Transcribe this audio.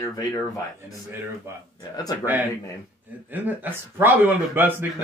Innovator of Violence. Innovator of Violence. Yeah, that's a great nickname. Isn't it? That's probably one of the best nicknames.